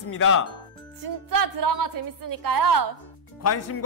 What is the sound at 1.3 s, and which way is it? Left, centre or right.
A woman's voice, right.